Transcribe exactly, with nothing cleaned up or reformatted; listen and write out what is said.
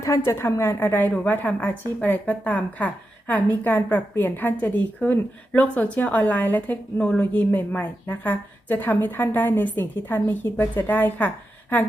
ท่านจะทำงานอะไรหรือว่าทำอาชีพอะไรก็ตามค่ะ หากมีการปรับเปลี่ยนท่านจะดีขึ้น โลกโซเชียลออนไลน์และเทคโนโลยีใหม่ๆนะคะ จะทำให้ท่านได้ในสิ่งที่ท่านไม่คิดว่าจะได้ค่ะ หาก